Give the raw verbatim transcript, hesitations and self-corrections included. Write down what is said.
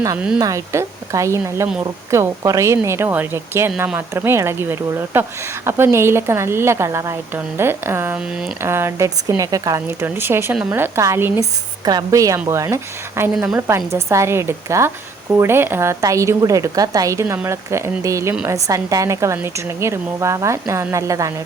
നന്നായിട്ട് കൈ നല്ല മുറുക്കെ കുറേ നേരം ഉരയ്ക്കുക, എന്നാൽ മാത്രമേ ഇളകി വരുള്ളൂ കേട്ടോ. അപ്പോൾ നെയിലൊക്കെ നല്ല കളറായിട്ടുണ്ട്, ഡെഡ് സ്കിന്നൊക്കെ കളഞ്ഞിട്ടുണ്ട്. ശേഷം നമ്മൾ കാലിന് സ്ക്രബ് ചെയ്യാൻ പോവുകയാണ്. അതിന് നമ്മൾ പഞ്ചസാര എടുക്കുക, കൂടെ തൈരും കൂടെ എടുക്കുക. തൈര് നമ്മൾക്ക് എന്തെങ്കിലും സൺ ടാനൊക്കെ വന്നിട്ടുണ്ടെങ്കിൽ റിമൂവ് ആവാൻ നല്ലതാണ്.